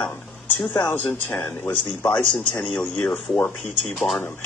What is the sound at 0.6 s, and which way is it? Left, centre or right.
Speech, left.